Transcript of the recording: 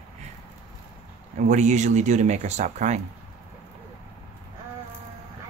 And what do you usually do to make her stop crying?